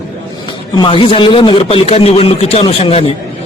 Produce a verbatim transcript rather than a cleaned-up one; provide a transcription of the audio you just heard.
मागे झालेल्या नगरपालिका निवडणुकीच्या अनुषंगाने.